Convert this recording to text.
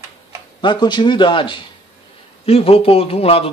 Na continuidade. E vou pôr de um lado.